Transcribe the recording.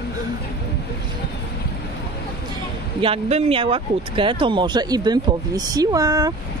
Jakbym miała kłódkę, to może i bym powiesiła.